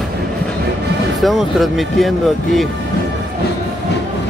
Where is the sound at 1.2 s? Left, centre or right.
Centre.